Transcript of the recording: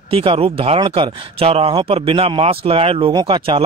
का रूप धारण कर चौराहों पर बिना मास्क लगाए लोगों का चालान।